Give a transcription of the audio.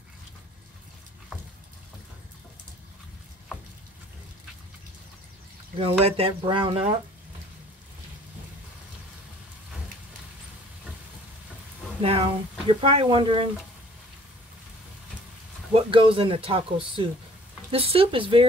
I'm going to let that brown up. Now, you're probably wondering what goes in the taco soup. The soup is very